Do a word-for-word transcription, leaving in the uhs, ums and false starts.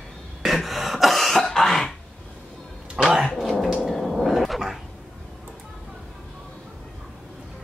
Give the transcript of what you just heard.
โอ้ย มา